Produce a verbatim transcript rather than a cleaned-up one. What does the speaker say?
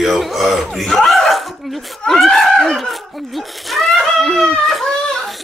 Yo, uh,